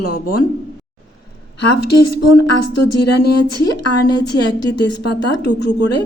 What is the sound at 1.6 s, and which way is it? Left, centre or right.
Speech, left.